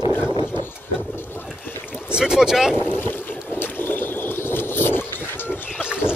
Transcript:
Sweet focia.